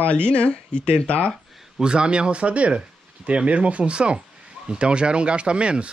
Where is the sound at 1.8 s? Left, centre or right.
Right.